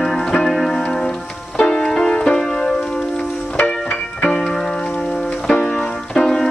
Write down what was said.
(no speech)